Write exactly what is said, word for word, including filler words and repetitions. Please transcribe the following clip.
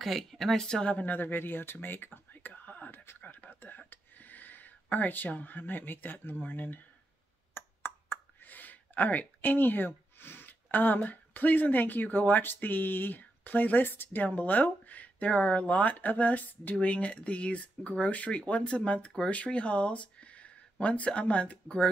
Okay, and I still have another video to make. Oh my God, I forgot about that. All right, y'all, I might make that in the morning. All right, anywho, um, please and thank you. Go watch the playlist down below. There are a lot of us doing these grocery, once a month grocery hauls, once a month grocery.